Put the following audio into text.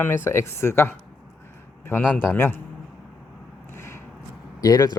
에서 x가 변한다면 예를 들어.